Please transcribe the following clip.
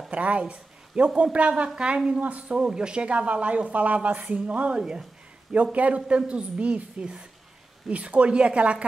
Atrás, eu comprava carne no açougue, eu chegava lá e eu falava assim, olha, eu quero tantos bifes, escolhia aquela